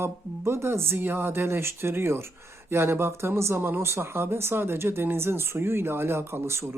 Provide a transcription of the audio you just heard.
Da ziyadeleştiriyor. Yani baktığımız zaman o sahabe sadece denizin suyuyla alakalı soru.